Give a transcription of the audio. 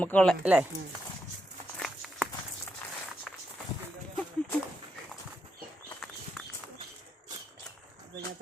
നമുക്കുള്ള അല്ലേ?